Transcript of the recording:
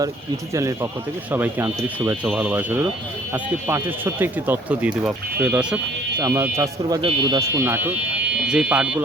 YouTube চ্যানেলের পক্ষ থেকে সবাইকে আন্তরিক শুভেচ্ছা ও ভালোবাসা রইল। আজকে পাটের ছোট্ট একটি তথ্য দিয়ে দেবো। প্রিয় দর্শক, আমরা চাঁচকৈড় বাজার, গুরুদাসপুর, নাটোর, যেই পাটগুলো।